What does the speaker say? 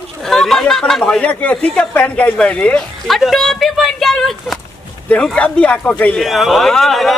अरे अपना भैया के अथी के पहन के आइल बाड़ी। और टोपी पहन के आइल। देहु क्या बियाह क कैले? हाँ।